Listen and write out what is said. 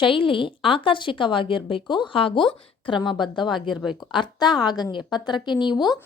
ಶೈಲಿ ಆಕರ್ಷಕವಾಗಿರಬೇಕು ಹಾಗೂ ಕ್ರಮಬದ್ಧವಾಗಿರಬೇಕು. ಅರ್ಥ ಆಗಂಗೆ ಪತ್ರಕ್ಕೆ ನೀವು.